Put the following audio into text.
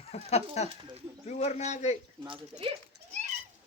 Pure नाग आहे. नागच आहे.